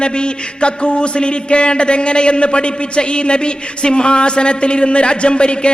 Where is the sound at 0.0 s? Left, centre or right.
Left.